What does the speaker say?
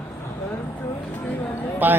One, two, three, one more. ไป